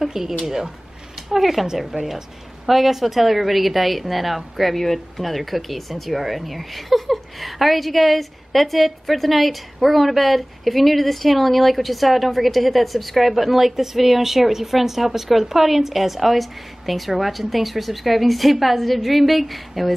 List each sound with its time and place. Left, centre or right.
0.0 s speech: centre
1.9 s speech: right
2.6 s speech: centre